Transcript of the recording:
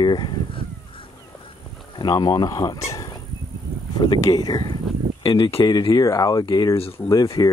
Here, and I'm on a hunt for the gator. Indicated here, alligators live here.